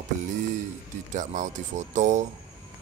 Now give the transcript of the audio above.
Beli tidak mau difoto.